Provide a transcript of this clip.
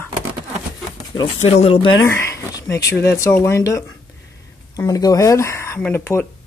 It'll fit a little better. Just make sure that's all lined up. I'm going to go ahead. I'm going to put